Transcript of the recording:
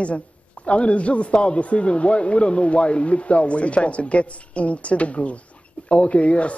I mean, it's just the start of the season. We don't know why it looked that way. Still trying to get into the groove. Okay, yes.